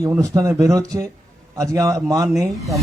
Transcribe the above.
অনুষ্ঠানে বেরোচ্ছে। আজকে মা নেই।